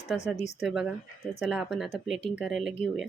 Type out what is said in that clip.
तसा दिसतोय बघा. तर चला आपण आता प्लेटिंग करायला घेऊया.